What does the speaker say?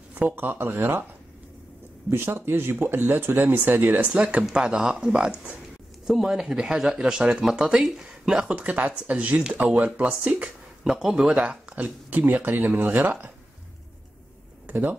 فوق الغراء، بشرط يجب ألا تلامس هذه الأسلاك بعضها البعض. ثم نحن بحاجة إلى شريط مطاطي. نأخذ قطعة الجلد أو البلاستيك، نقوم بوضع كمية قليلة من الغراء كذا.